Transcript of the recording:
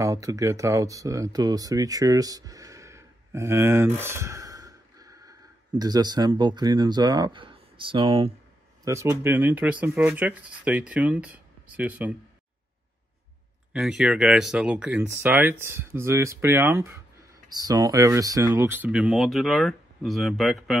How to get out two switchers and disassemble, clean them up. So this would be an interesting project. Stay tuned. See you soon. And here, guys, I look inside this preamp. So everything looks to be modular. The back panel.